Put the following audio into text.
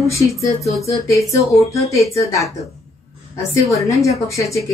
शीच चोच तेच ओठ तेच दात असे वर्णन ज्या पक्षाचे.